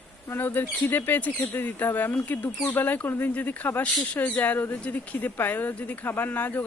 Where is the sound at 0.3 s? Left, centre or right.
Left.